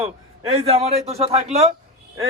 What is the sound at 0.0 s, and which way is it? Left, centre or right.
A man's voice, right.